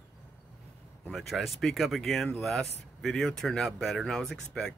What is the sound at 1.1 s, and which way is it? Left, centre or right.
Speech, centre.